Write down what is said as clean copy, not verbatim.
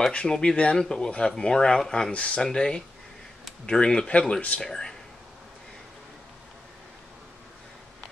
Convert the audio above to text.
Election will be then, but we'll have more out on Sunday during the Peddler's Fair.